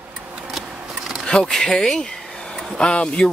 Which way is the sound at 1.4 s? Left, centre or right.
Centre.